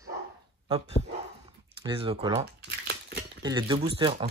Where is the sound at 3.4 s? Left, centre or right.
Centre.